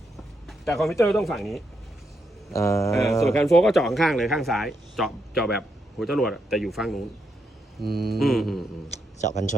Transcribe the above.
แต่คอมพิวเตอร์ต้องฝั่งนี้ อ่า เออส่วนแคนโฟก็เจาะข้างๆเลยข้างซ้าย เจาะแบบหัวจรวดอะแต่อยู่ฝั่งนู้น อืม เจาะกันช